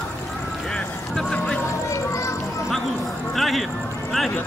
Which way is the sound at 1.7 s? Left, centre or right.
Left.